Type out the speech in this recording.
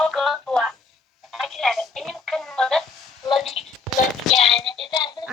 Go Arkadaşlar, benim kanalımda Ladik Ladik yani isterseniz.